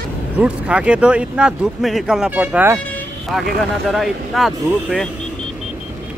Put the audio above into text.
Fruits खा के तो इतना धूप में निकलना पड़ता है। आगे का नज़ारा, इतना धूप है।